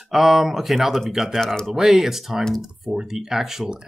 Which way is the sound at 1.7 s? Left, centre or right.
Centre.